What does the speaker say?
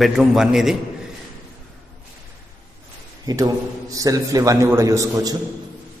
Bedroom 1 ఇది. ఇటు సెల్ఫ్లు ఇవన్నీ కూడా చూసుకోవచ్చు.